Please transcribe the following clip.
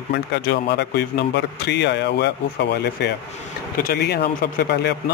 का जो हमारा क्विज़ नंबर 3 आया हुआ है उस हवाले से है। तो चलिए हम सबसे पहले अपना।